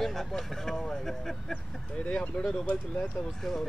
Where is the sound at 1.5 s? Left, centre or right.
Left.